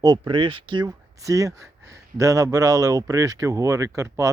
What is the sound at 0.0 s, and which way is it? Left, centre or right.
Speech, right.